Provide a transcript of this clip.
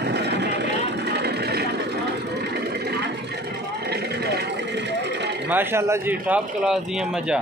माशाअल्लाह जी, top class दियां मज्झां।